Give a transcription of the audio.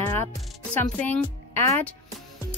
Something ad.